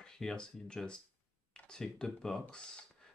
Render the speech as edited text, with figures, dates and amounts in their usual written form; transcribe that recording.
Here, so you just tick the box.